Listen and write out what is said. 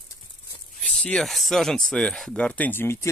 Все саженцы гортензии метель.